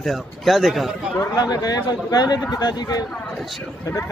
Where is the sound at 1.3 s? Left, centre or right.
Left.